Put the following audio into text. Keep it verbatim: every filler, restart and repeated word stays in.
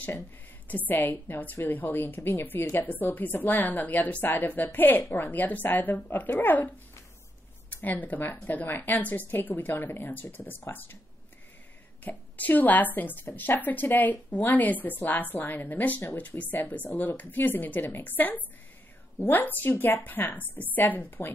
To say, no, it's really wholly inconvenient for you to get this little piece of land on the other side of the pit or on the other side of the, of the road. And the Gemara, the Gemara answers, Teku, we don't have an answer to this question. Okay, two last things to finish up for today. One is this last line in the Mishnah, which we said was a little confusing and didn't make sense. Once you get past the seven point